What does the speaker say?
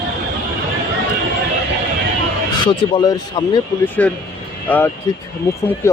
সচিবালয়ের সামনে পুলিশের ঠিক মুখোমুখি।